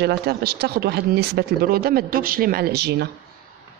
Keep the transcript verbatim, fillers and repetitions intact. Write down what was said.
باش تاخذ واحد النسبة البرودة ما تذوبش لي مع العجينة.